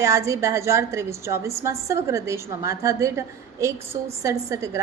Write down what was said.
આજે 2023-24માં સમગ્ર દેશમાં માથાદીઠ 167.